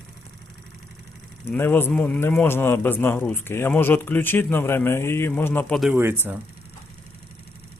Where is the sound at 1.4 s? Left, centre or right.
Centre.